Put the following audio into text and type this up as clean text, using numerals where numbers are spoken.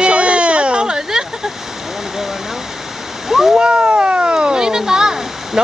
Whoa!